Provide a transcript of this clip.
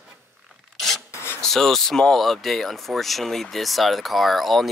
So small update, unfortunately this side of the car all